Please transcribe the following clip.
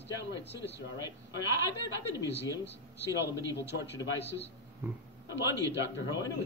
Downright sinister, all right? All right, I've been to museums, seen all the medieval torture devices. I'm on to you, Dr. Ho. I know.